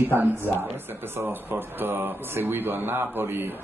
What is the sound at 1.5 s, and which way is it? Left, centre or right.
A man's voice, right.